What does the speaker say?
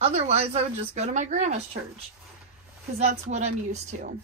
Otherwise, I would just go to my grandma's church because that's what I'm used to.